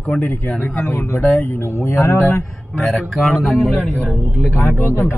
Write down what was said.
കൊണ്ടിരിക്കുകയാണ്. അപ്പൊ ഇവിടെ ഈ ന്യൂ ഇയറിന്റെ തിരക്കാണ് നമ്മൾ റോഡിൽ കണ്ടുകൊണ്ടിരിക്കുന്നത്.